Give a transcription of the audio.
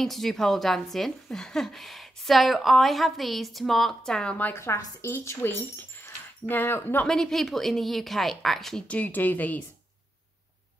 To do pole dancing. So I have these to mark down my class each week. Now, not many people in the UK actually do these.